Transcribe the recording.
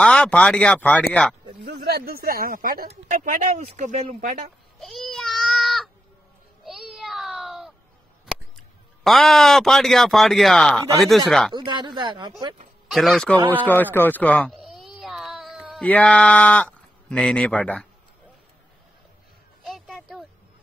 फाट गया, फाट गया। दूसरा दूसरा, हाँ फाटा फाटा उसको बैलून फाटा। फाट गया, फाट गया। अभी दूसरा। उधर उधर, हाँ। चलो उसको उसको उसको उसको। या नहीं, नहीं फाटा।